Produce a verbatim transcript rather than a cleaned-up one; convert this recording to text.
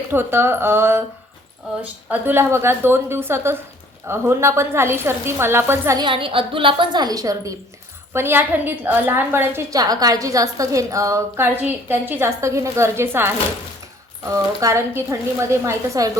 होतं. अ, अ, अद्दूला बघा, दोन दिवसातच होना पण झाली सर्दी, मला पण झाली आणि अद्दूला पण झाली सर्दी. पण या थंडीत अ, लहान बाळांची चा काळजी जास्त घे अ, काळजी त्यांची जास्त घेणं गरजेचं आहे, अ, कारण की थंडीमध्ये माहीतच आहे.